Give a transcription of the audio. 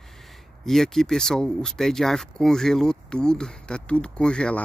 E aqui, pessoal, os pés de árvore congelou tudo, tá tudo congelado.